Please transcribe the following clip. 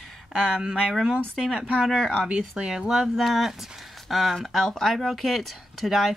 My Rimmel Stay Matte Powder, obviously I love that. E.l.f. Eyebrow Kit, to die.